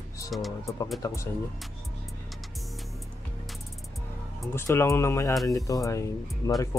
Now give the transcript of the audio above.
So ipapakita ko sa inyo. Ang gusto lang ng may-ari nito ay ma-recover.